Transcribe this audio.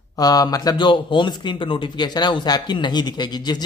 मतलब जो home screen पे नोटिफिकेशन है उस ऐप की नहीं दिखेगी। जिस